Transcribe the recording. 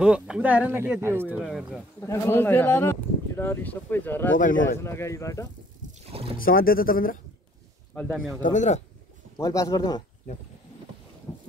उता हेर न के त्यो केटाहरू सबै झर्रा मोबाइल अगाडिबाट। समात्दै त तपेन्द्र। अलि दामी आउँछ। तपेन्द्र मोबाइल पास गरिदेऊ न।